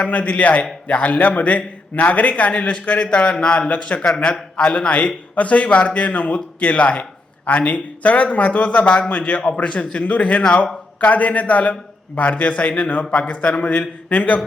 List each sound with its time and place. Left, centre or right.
0.0 s a man's voice: left
3.7 s a man's voice: left